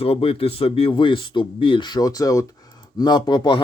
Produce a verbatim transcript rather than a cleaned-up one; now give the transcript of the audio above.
Зробити собі виступ більше. Оце от на пропаганду.